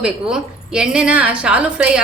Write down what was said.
ಬೇಕು. ಎಣ್ಣೆನ ಶಾಲು ಫ್ರೈ.